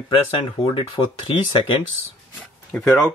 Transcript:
Press and hold it for 3 seconds. If you're out